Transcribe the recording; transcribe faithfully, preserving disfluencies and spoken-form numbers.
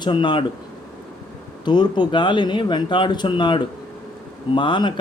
చున్నాడు. తూర్పు గాలిని వెంటాడుచున్నాడు. మానక.